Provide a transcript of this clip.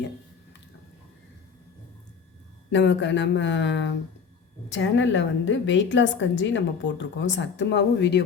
நம்ம சேனலில் வந்து வெயிட் லாஸ் கஞ்சி நம்ம போட்டிருக்கோம். சத்து மாவும் வீடியோ.